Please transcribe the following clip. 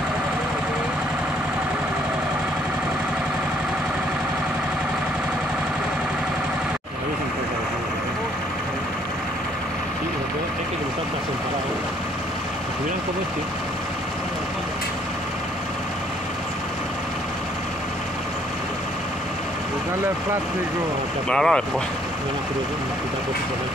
Sí, es que como están tan separados, si estuvieran como este. Quitarle el plástico. Nada, después. No más creo que quitar.